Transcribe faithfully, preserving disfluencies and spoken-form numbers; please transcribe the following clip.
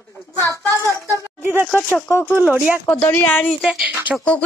ବାପା ଆଜି ଦେଖ, ଛକକୁ ନଡ଼ିଆ କଦଳୀ ଆଣିତେ ଛକକୁ।